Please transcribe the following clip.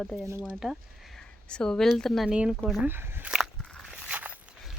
అనమాట. సో వెళ్తున్నా నేను కూడా.